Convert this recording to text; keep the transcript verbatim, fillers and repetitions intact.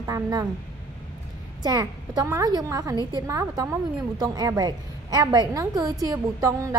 តាមហ្នឹងចា។ បន្ទាប់មកយើងមកខាងនេះទៀតមក បន្ទាប់មកវាមានប៊ូតុង airbag។ Airbag ហ្នឹងគឺជាប៊ូតុង។